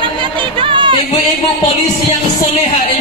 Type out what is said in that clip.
Ibu-ibu polisi yang soleha.